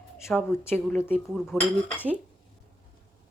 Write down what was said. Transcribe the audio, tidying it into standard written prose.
সব উচ্ছেগুলোতে পুর ভরে নিচ্ছি।